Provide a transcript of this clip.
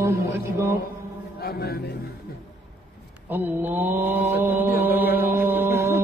أكبر. Amen. الله.